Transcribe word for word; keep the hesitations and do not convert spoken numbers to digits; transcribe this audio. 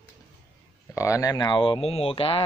Rồi anh em nào muốn mua cá.